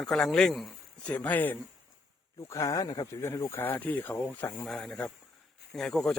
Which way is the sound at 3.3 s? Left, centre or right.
Left.